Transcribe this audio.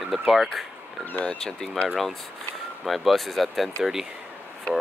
In the park and chanting my rounds. My bus is at 10:30 for